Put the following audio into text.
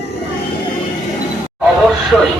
অবশ্যই।